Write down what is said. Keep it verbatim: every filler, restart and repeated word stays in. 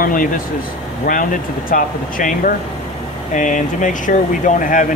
Normally this is grounded to the top of the chamber, and to make sure we don't have any